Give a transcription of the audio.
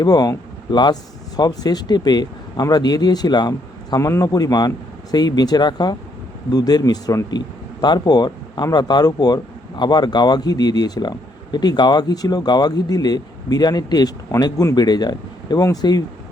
এবং লাস্ট সব শেষ স্টেপে আমরা দিয়ে দিয়েছিলাম সামান্য পরিমাণ সেই বেঁচে রাখা দুধের মিশ্রণটি। তারপর আমরা তার উপর আবার গাওয়া ঘি দিয়ে দিয়েছিলাম। এটি গাওয়া ঘি ছিল। গাওয়া ঘি দিলে বিরিয়ানির টেস্ট অনেক গুণ বেড়ে যায় এবং সেই।